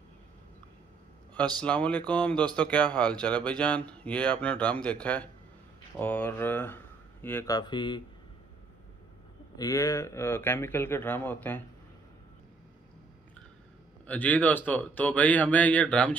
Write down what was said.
अस्सलाम वालेकुम दोस्तों, क्या हाल चाल है भाईजान। ये आपने ड्रम देखा है और ये काफ़ी ये केमिकल के ड्रम होते हैं जी दोस्तों। तो भाई हमें ये ड्रम।